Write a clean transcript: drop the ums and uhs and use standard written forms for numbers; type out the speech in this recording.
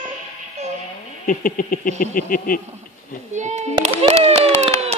Yay!